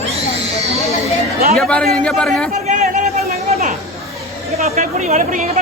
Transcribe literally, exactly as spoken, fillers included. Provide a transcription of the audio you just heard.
இங்க பாருங்க, இங்க பாருங்க. எல்லாமே பாருங்க, இங்க பாருங்க. இங்க பாருங்க, கை பிடி, வலை பிடிங்க, இங்க.